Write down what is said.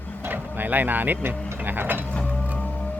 ในไร่นานิดนึงนะครับ